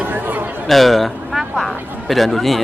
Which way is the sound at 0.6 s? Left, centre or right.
Centre.